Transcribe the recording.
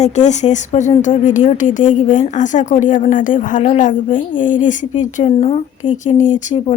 থেকে শেষ পর্যন্ত ভিডিওটি দেখবেন, আশা করি আপনাদের ভালো লাগবে। এই রেসিপির জন্য কী কী নিয়েছি।